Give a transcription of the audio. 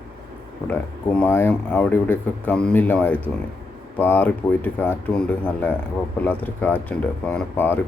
ഇവിടെ കുമ്മായം അവിടെ ഇവിടെയൊക്കെ കമ്മില്ല മാതിരി തോന്നി. പാറിപ്പോയിട്ട് കാറ്റുമുണ്ട്, നല്ല കുഴപ്പമില്ലാത്തൊരു കാറ്റുണ്ട്. അപ്പോൾ അങ്ങനെ പാറി.